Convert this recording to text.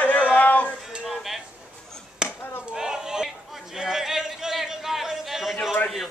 Here, Ralph. Can we get it right here?